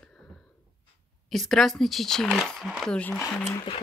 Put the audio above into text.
Из красной чечевицы. Тоже еще такой.